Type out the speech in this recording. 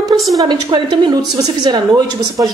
Aproximadamente 40 minutos. Se você fizer à noite, você pode